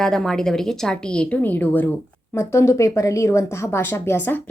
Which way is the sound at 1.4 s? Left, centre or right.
Left.